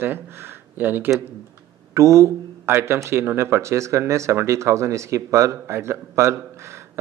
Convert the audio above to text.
हैं, यानी कि 2 आइटम्स ये इन्होंने परचेज़ करने, 70,000 इसकी पर।